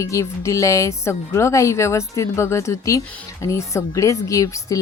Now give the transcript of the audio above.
Gift दिलंय, सगळं काही व्यवस्थित बघत होती आणि सगळेच गिफ्ट्स तिला.